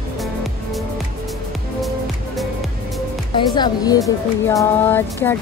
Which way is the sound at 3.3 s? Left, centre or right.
Centre.